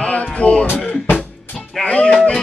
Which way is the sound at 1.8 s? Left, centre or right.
Left.